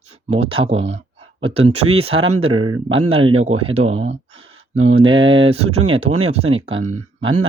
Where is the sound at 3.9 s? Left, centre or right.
Right.